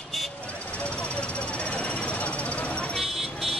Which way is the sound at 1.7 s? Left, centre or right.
Left.